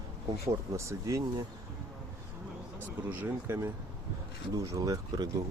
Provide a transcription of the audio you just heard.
Комфортне сидіння з пружинками, дуже легко.